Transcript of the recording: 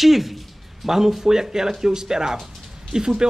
Tive, mas não foi aquela que eu esperava. E fui para